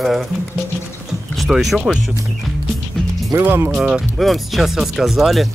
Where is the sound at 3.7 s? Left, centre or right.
Centre.